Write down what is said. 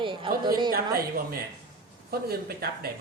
เอาตัวเลขเนาะ คนอื่นจับได้อยู่บ่แม่ คนอื่นไปจับได้